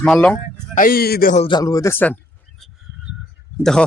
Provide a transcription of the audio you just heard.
মারলং। এই দেখো জালু, দেখছেন? দেখো।